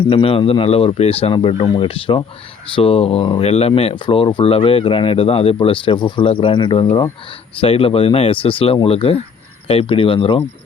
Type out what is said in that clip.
ரெண்டுமே வந்து நல்ல ஒரு பேஸான பெட்ரூம் கிடச்சிரும். ஸோ எல்லாமே ஃப்ளோர் ஃபுல்லாகவே கிரானைட்டு தான். அதே போல் ஸ்டெப்பு ஃபுல்லாக கிரானைட் வந்துடும். சைடில் பார்த்தீங்கன்னா எஸ்எஸ்ஸில் உங்களுக்கு கைப்பிடி வந்துடும்.